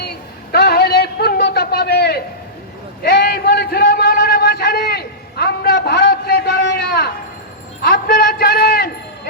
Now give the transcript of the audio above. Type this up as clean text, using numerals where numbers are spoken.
তাহলে পূর্ণতা পাবে। এই বলেছিল মাওলানা ভাসানী, আমরা ভারতকে ডরাই না। আপনারা জানেন।